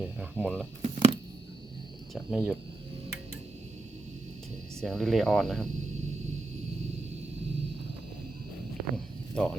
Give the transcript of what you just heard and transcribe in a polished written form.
อ่ะหมุนละ จะไม่หยุด โอเคเสียงรีเลย์ on นะครับ ต่อ